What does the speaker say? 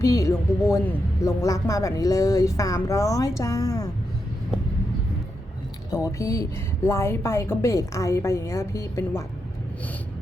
พี่หลวงปู่บุญลงรักมาแบบนี้เลย300จ้า โถพี่ไลฟ์ไปก็เบรกไอไปอย่างเงี้ยพี่เป็นหวัด